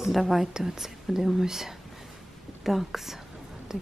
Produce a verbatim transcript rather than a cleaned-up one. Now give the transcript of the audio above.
Давайте оце подивимося. Такс.